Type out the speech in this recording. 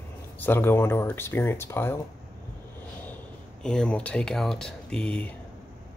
So that'll go onto our experience pile. And we'll take out the